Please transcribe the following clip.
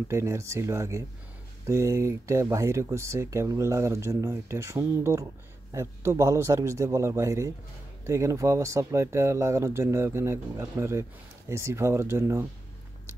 Container ছিল আগে। তো এইটা বাইরে করছে কেবলগুলো লাগানোর জন্য। এটা সুন্দর, এত ভালো সার্ভিস দিয়ে বলার বাইরে। তো এখানে পাওয়ার সাপ্লাইটা লাগানোর জন্য, এখানে আপনার এসি পাওয়ার জন্য।